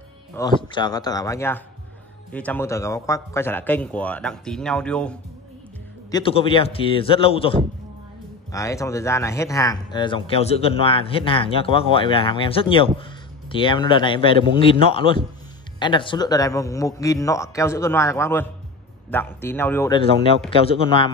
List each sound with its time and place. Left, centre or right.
0.3 s a man's voice: centre
6.1 s speech: centre